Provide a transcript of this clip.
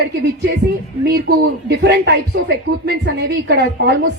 ఇక్కడికి విచ్చేసి మీకు different types of equipments అనేవి ఇక్కడ ఆల్మోస్ట్.